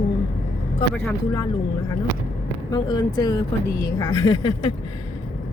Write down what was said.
ก็ไปทำธุระลุงนะคะเนาะ บังเอิญเจอพอดีค่ะ